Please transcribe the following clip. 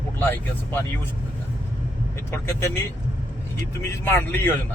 कुठला आहे की असं पाणी येऊ शकतं का? हे थोडक्यात त्यांनी ही तुम्ही जी मांडली योजना.